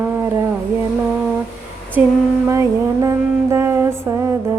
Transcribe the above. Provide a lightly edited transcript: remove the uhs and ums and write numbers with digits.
Narayana Chinmayananda Sada.